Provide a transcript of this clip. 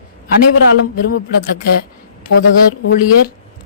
அனைவராலும் விரும்பப்படத்தக்க போதகர், ஊழியர்.